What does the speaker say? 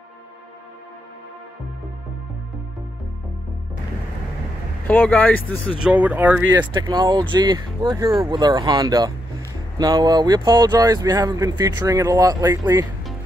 Hello guys, this is Joe with RVS Technology. We're here with our Honda. Now, we apologize, we haven't been featuring it a lot lately.